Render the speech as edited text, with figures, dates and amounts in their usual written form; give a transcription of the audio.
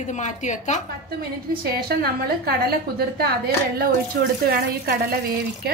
ഇത് മാറ്റി വെക്കാം. 10 മിനിറ്റിന് ശേഷം നമ്മൾ കടല കുതിർത്ത അതേ വെള്ളം ഒഴിച്ചു കൊടുത്ത് വേണം ഈ കടല വേവിക്കാൻ.